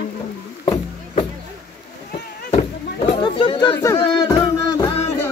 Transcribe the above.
चुप, चुप, चुप, चुप।